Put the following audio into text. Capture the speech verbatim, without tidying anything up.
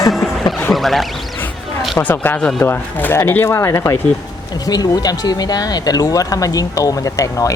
โดนมาแล้ว ประสบการณ์ส่วนตัว ไม่ได้ อันนี้เรียกว่าอะไรนะขออีกที อันนี้ไม่รู้จำชื่อไม่ได้ แต่รู้ว่าถ้ามันยิ่งโตมันจะแตกหน่อ